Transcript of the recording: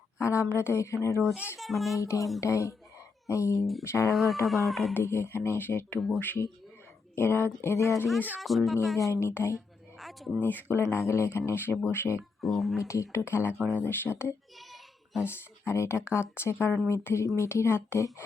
আর আমরা তো এখানে রোজ মানে এই টাইমটায় এই 11:30 12টার দিকে এখানে এসে একটু বসি। এদের আজকে স্কুল নিয়ে যায়নি, তাই স্কুলে না গেলে এখানে এসে বসে একটু মিঠি একটু খেলা করে ওদের সাথে, ব্যাস। আর এটা কাঁদছে কারণ মিঠির হাতে।